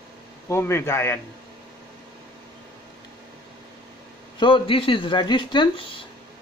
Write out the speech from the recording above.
Omega n. So this is resistance.